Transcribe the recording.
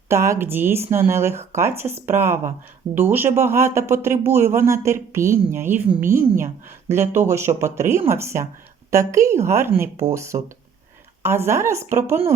Так, дійсно нелегка ця справа, дуже багато потребує вона терпіння і вміння для того, щоб отримався такий гарний посуд. А зараз пропоную.